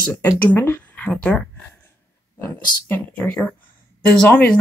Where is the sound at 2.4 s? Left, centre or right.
Left.